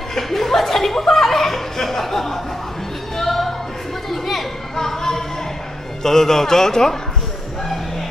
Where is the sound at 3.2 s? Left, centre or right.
Centre.